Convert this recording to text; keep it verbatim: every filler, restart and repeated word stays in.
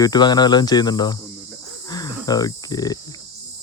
YouTube അങ്ങനെ വല്ലതും ചെയ്യുന്നുണ്ടോ? ഓക്കെ.